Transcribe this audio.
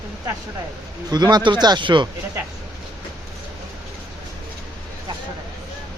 400 টাকা। শুধুমাত্র 400। এটা 400, 400 টাকা।